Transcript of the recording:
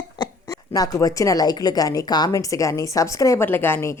నాకు వచ్చిన లైక్లు కానీ, కామెంట్స్ కానీ, సబ్స్క్రైబర్లు కానీ.